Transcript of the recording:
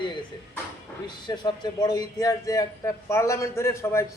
গেছে। বিশ্বের সবচেয়ে বড় ইতিহাস যে একটা পার্লামেন্ট ধরে সবাই।